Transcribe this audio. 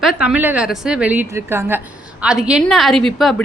தமிழக அரசு வெளியிட்டிருக்காங்க. அது என்ன அறிவிப்பு?